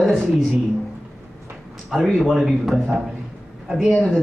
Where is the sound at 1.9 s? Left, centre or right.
Centre.